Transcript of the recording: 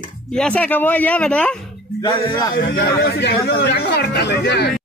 Ya se acabó ya, ¿verdad? Ya, córtale, ya.